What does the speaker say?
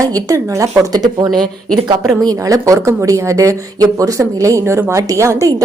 இத்தனை நாளா பொறுத்துட்டு போனேன், இதுக்கப்புறமும் என்னால பொறுக்க முடியாது. என் புருஷன் மேல இன்னொரு வாட்டியா அந்த